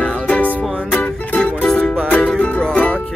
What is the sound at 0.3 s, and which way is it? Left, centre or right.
Music, left.